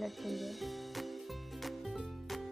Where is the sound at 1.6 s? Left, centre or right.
Centre.